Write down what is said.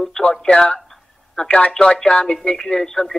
ចរចាការចរចានិយាយគ្នាសន្តិ។